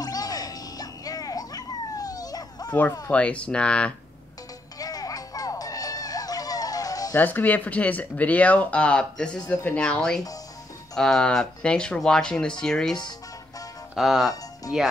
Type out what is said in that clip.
Fourth place, nah. So that's gonna be it for today's video. This is the finale. Thanks for watching the series. Yeah.